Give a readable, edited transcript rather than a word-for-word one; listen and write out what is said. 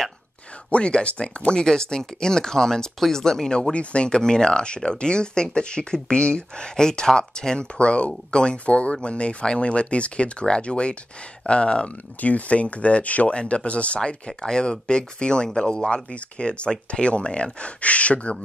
What do you guys think? What do you guys think in the comments? Please let me know. What do you think of Mina Ashido? Do you think that she could be a top 10 pro going forward when they finally let these kids graduate? Do you think that she'll end up as a sidekick? I have a big feeling that a lot of these kids, like Tailman, Sugar